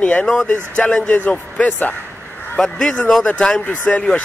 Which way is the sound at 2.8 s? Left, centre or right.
Left.